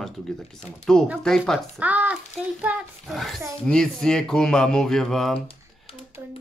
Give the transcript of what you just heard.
Masz drugie takie samo. Tu, w tej paczce. A, w tej paczce. Nic nie kuma, mówię wam. No to.